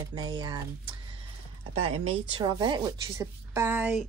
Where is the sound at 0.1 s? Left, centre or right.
Centre.